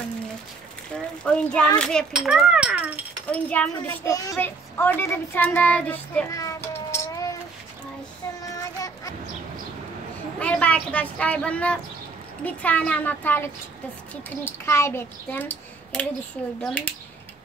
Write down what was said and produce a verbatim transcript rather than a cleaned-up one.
Çıktı. Oyuncağımızı yapıyor. Oyuncağımız düştü. Ve orada da bir tane daha düştü. Merhaba arkadaşlar. Bana bir tane anahtarlık çıktı. Sticker'ını kaybettim. Yere düşürdüm.